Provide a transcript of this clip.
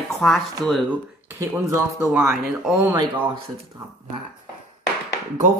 Crash through, Caitlin's off the line, and oh my gosh, that's a top that. Go.